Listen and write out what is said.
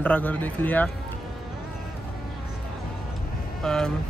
घर देख लिया।